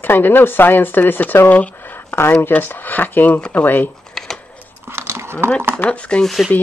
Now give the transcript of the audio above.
Kind of no science to this at all. I'm just hacking away. Alright, so that's going to be